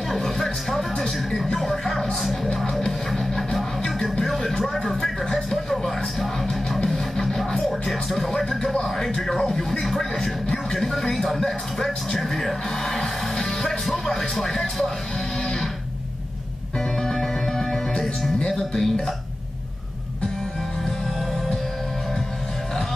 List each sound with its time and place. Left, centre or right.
0.1 s music: centre
3.1 s music: centre
6.8 s music: centre
8.8 s speech: centre
17.0 s music: centre